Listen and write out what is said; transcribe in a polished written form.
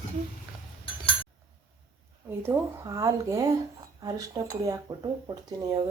ಇದು ಹಾಲಿಗೆ ಅರಿಶಿನ ಪುಡಿ ಹಾಕ್ಬಿಟ್ಟು ಕೊಡ್ತೀನಿ.